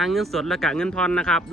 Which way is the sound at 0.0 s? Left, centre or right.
Centre.